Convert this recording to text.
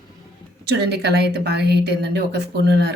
చూడండి, కళాయి అయితే బాగా హీట్ అయిందండి. ఒక స్పూన్.